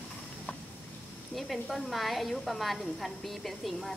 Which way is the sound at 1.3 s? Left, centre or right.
Centre.